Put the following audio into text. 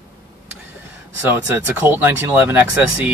So it's a Colt 1911 XSE.